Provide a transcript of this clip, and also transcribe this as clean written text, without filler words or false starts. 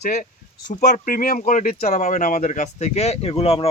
Super premium কোয়ালিটির চারা পাবেন আমাদের কাছ থেকে। এগুলো আমরা।